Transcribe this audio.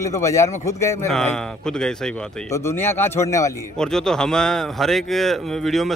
तो बाजार में खुद गए मेरे भाई। हाँ, खुद गए, सही बात है। तो दुनिया कहाँ छोड़ने वाली है। और जो तो हम हर एक वीडियो में।